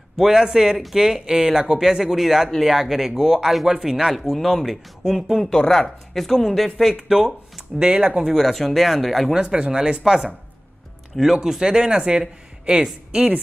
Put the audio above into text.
Puede ser que la copia de seguridad le agregó algo al final, un nombre, un punto RAR. Es como un defecto de la configuración de Android. A algunas personas les pasa. Lo que ustedes deben hacer es irse.